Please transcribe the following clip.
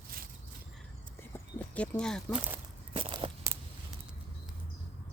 แต่ว่าเก็บยากเนาะ